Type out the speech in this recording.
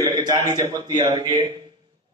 એટલે કે ચા નીચે પત્તી આવે એ.